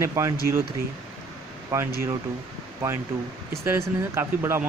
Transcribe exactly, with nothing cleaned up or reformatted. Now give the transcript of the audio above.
Point zero three, point zero two, point two, इस तरह से काफ़ी बड़ा।